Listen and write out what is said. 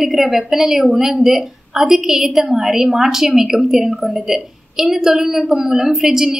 இருக்கிற வெப்பநிலையை உணர்ந்து அதுக்கு ஏற்ற மாதிரி மாற்றியமைக்கும் திறன் கொண்டது. இந்த தொழில்நுட்பம் மூலம் ஃப்ரிட்ஜ்.